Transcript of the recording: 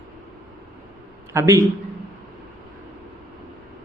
Abi.